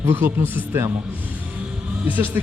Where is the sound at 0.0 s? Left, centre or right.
Right.